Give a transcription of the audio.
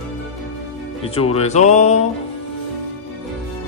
이쪽으로 해서.